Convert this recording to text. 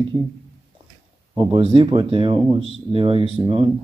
Οπωσδήποτε όμως, λέει ο Άγιος Συμεών,